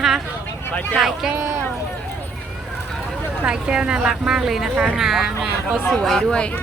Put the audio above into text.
คะ ลายแก้ว ลายแก้วน่ารักมากเลยนะคะ งาก็สวยด้วย